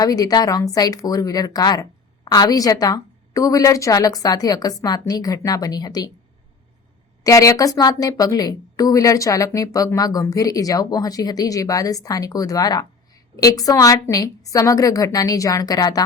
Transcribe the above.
દેતા wrong side four wheeler car આવી જતા ટુ વ્હીલર ચાલક સાથે અકસ્માતની ઘટના બની હતી. ત્યારે અકસ્માતને પગલે ટુ વ્હીલર ચાલકને પગમાં ગંભીર ઇજાઓ પહોંચી હતી, જે બાદ સ્થાનિકો દ્વારા 108ને સમગ્ર ઘટનાની જાણ કરાતા.